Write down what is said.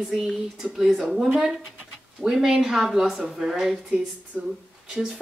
Easy to please a woman. Women have lots of varieties to choose.